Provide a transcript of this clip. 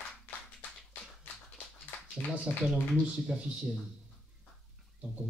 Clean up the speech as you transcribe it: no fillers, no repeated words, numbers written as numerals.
Celle-là s'appelle un blues superficiel. Donc on